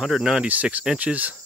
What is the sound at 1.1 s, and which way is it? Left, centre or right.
Cricket, centre.